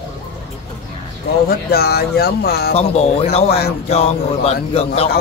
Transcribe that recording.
Cô thích nhóm Phong Bụi nấu ăn cho người bệnh gần cao.